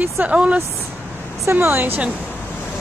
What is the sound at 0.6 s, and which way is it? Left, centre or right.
Speech, right.